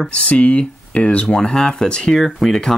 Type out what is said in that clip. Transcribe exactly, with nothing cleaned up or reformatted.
C is one half, that's here. We need a common